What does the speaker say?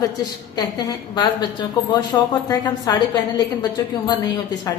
बच्चे कहते हैं, बाज़ बच्चों को बहुत शौक होता है कि हम साड़ी पहने, लेकिन बच्चों की उम्र नहीं होती साड़ी।